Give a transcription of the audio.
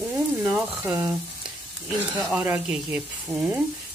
Նախ ինքը արագ է եփվում։